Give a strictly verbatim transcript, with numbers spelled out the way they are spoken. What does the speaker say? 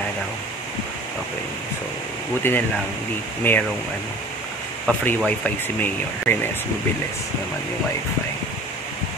Araw. Okay, so buti na lang di merong ano, pa-free wifi si Mayor. Fairness, mabilis naman yung wifi.